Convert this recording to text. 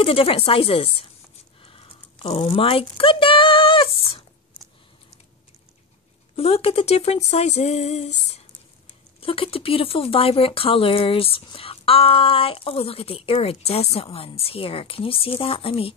At the different sizes. Oh my goodness! Look at the different sizes. Look at the beautiful, vibrant colors. Oh, look at the iridescent ones here. Can you see that? Let me.